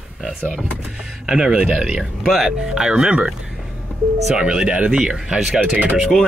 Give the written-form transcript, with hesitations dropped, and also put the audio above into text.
So I'm not really dad of the year, but I remembered. So I'm really dad of the year. I just got to take her to school.